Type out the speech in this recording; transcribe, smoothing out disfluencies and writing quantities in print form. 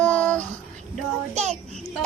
ดอเด็ก